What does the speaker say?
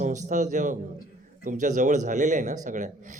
संस्था ज्या तुमच्या जवळ झालेल्या आहे ना सगळ्या.